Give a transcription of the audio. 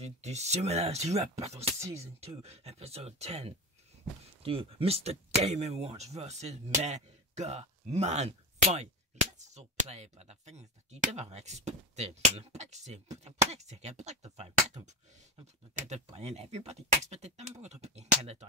The Similarity Rap Battle Season 2, Episode 10. Do Mr. Game & Watch versus Mega Man fight. Let's all play by the things that you never expected from the backseat, and everybody expected them to be in Canada.